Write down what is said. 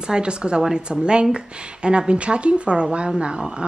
Side just because I wanted some length, and I've been tracking for a while now.